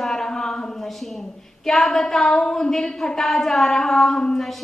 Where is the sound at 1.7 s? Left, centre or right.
Centre.